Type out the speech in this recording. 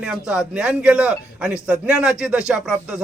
आमचं अज्ञान गेलं आणि सज्ञानाची दशा प्राप्त झाली.